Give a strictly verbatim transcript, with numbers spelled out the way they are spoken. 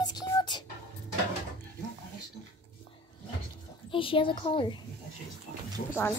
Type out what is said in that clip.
It's cute. Hey, she has a collar. Hold on.